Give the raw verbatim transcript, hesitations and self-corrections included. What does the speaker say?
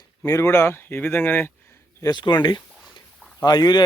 మీరు కూడా ఈ విధంగానే వేసుకోండి. ఆ యూరియా.